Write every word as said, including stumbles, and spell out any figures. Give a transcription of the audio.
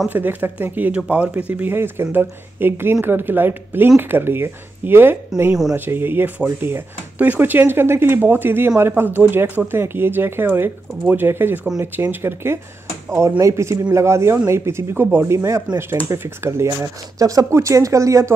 से देख सकते हैं कि ये जो पावर पीसीबी है इसके अंदर एक ग्रीन कलर की लाइट ब्लिंक कर रही है, ये नहीं होना चाहिए, ये फॉल्टी है। तो इसको चेंज करने के लिए बहुत ईजी है। हमारे पास दो जैक्स होते हैं, एक ये जैक है और एक वो जैक है, जिसको हमने चेंज करके और नई पीसीबी में लगा दिया और नई पीसीबी को बॉडी में अपने स्टैंड पे फिक्स कर लिया है। जब सब कुछ चेंज कर लिया तो।